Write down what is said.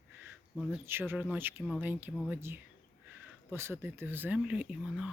Можна череночки маленькі, молоді посадити в землю, і вона.